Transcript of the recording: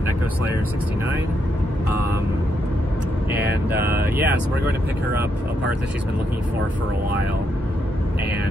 Nekoslayer 69. Yeah, so we're going to pick her up a part that she's been looking for for a while. And